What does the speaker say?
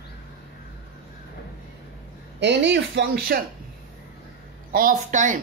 Any function of time.